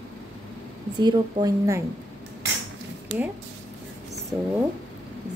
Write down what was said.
0.9. Okay, so.